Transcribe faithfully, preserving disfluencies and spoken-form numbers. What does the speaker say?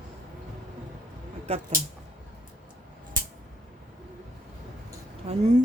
아깝다. 완.